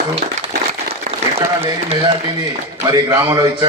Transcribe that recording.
ఎక్కడా లేని మెజార్టీని మరి గ్రామంలో ఇచ్చారు.